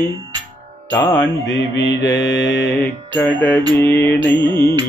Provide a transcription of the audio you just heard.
தாழ்ந்து விழ கடவேனை.